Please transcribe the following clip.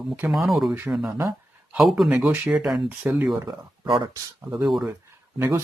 முக்கியமான ஒரு விஷயம் என்னன்னா, how to negotiate and sell your products, அல்லது ஒரு.